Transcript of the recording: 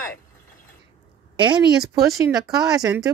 Annie is pushing the cars into